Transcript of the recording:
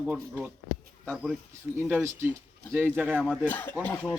Road, তারপরে কিছু industry, যে এই জায়গায় আমাদের কর্মসংস্থান।